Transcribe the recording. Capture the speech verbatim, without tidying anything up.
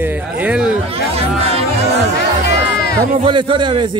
Él... ¿Cómo fue la historia, Bessy?